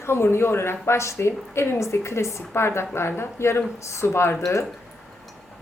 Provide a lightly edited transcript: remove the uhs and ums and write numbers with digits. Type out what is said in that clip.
Hamurunu yoğurarak başlayayım. Evimizde klasik bardaklarla yarım su bardağı.